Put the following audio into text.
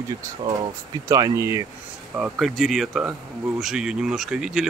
Будет в питании кальдерета, вы уже ее немножко видели.